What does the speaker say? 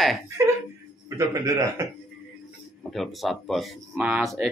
Udah bendera. Model pesawat, bos. Mas.